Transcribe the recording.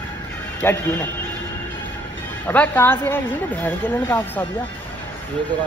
क्या ट्यून है। अबे कहाँ से है किसी ने बहन के लेने कहाँ फंसा दिया ये तो।